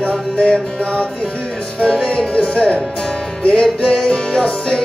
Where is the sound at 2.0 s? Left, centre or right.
Left.